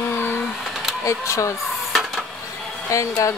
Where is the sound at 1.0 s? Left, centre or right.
Left.